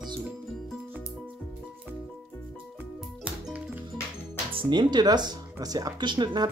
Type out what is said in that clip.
So. Jetzt nehmt ihr das, was ihr abgeschnitten habt.